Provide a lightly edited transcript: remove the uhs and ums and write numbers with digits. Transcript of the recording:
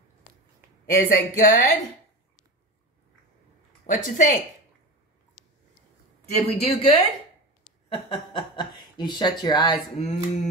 Is it good? What you think? Did we do good? You shut your eyes.